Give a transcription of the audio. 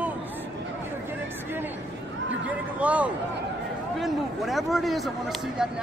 Either getting skinny, you're getting low, spin move, whatever it is, I want to see that.